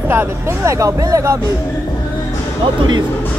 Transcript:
Bem legal mesmo. Olha o turismo.